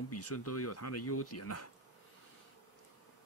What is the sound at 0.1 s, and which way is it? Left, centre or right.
Speech, left.